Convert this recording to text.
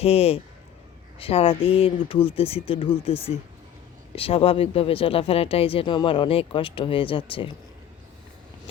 খেয়ে সারাদিন ঢুলতেছি তো ঢুলতেছি, স্বাভাবিকভাবে চলাফেরাটাই যেন আমার অনেক কষ্ট হয়ে যাচ্ছে।